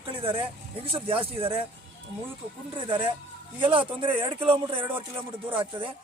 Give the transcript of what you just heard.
ಮಕ್ಕಳಿದ್ದಾರೆ, ಹೆಂಗಸರು ಜಾಸ್ತಿ ಇದ್ದಾರೆ, ಮುದುಕ ಕುಂಟ್ರಿದ್ದಾರೆ. ಈಗೆಲ್ಲ ತೊಂದರೆ. 2 ಕಿಲೋಮೀಟರ್, 2.5 ಕಿಲೋಮೀಟರ್ ದೂರ ಆಗ್ತದೆ.